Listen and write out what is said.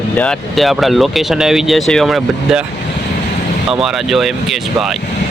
તે આપણા લોકેશન આવી જશે હમણાં બધા. અમારા જો એમકેશભાઈ.